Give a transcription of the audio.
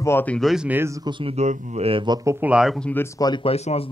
Vota em 2 meses, o consumidor, voto popular, o consumidor escolhe quais são as